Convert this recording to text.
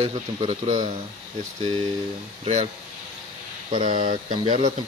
Es la temperatura real. Para cambiar la temperatura.